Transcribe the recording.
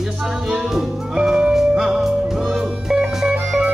Yes, I do.